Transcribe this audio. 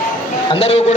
అందరూ కూడా.